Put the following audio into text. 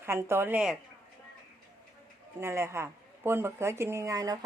ขั้นตอนแรก นั่นแหละค่ะป่นบักเขือกินง่ายๆเนาะค่ะ